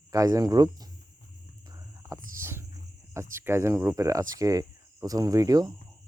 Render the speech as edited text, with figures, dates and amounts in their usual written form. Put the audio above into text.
Kaizen group. আজ kaizen গ্রুপের আজকে প্রথম ভিডিও।